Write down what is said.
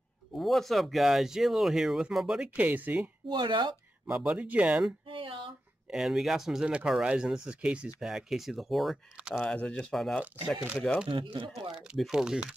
What's up, guys? Jay Little here with my buddy Casey. What up? My buddy Jen. Hey, y'all. And we got some Zendikar Rising. This is Casey's pack. Casey the whore, as I just found out seconds ago. He's a whore. Before we